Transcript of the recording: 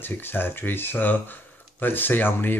Surgery. So let's see how many